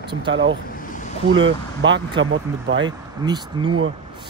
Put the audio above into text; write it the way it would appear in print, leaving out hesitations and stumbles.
Zum Teil auch coole Markenklamotten mit bei. Nicht nur